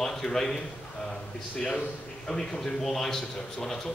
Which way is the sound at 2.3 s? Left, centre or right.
Centre.